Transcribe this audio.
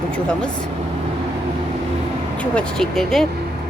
Bu çuhamız. Çuha çiçekleri de.